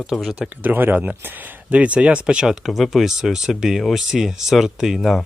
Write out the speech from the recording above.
То вже таке другорядне. Дивіться, я спочатку виписую собі усі сорти на